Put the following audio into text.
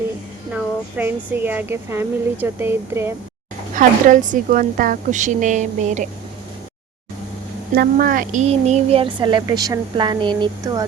ನಾವು ಫ್ರೆಂಡ್ಸಿಗೆ ಹಾಗೆ ಫ್ಯಾಮಿಲಿ ಜೊತೆ ಇದ್ದರೆ ಅದ್ರಲ್ಲಿ ಸಿಗುವಂಥ ಖುಷಿನೇ ಬೇರೆ. ನಮ್ಮ ಈ new year celebration plan ಏನಿತ್ತು.